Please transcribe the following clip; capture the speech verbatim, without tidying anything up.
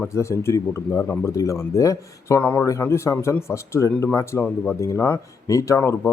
Match தான் century போட்டிருந்தார் number த்ரீல வந்து. ஸோ நம்மளுடைய சஞ்சு சாம்சன் ஃபஸ்ட்டு ரெண்டு மேட்ச்சில் வந்து பார்த்தீங்கன்னா நீட்டான ஒரு.